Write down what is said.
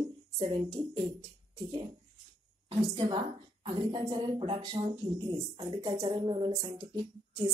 78, ठीक है। उसके बाद agricultural production increase, agricultural में उन्होंने साइंटिफिक चीज।